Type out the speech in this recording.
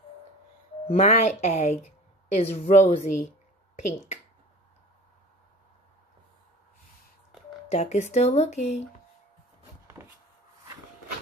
My egg is rosy pink. Duck is still looking.